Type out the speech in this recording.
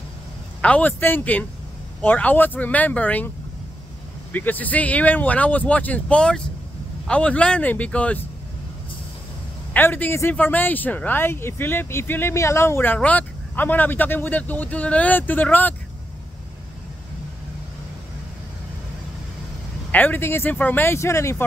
I was thinking, or I was remembering, because you see, even when I was watching sports, I was learning, because everything is information, right? If you leave me alone with a rock, I'm gonna be talking to the rock. Everything is information, and information.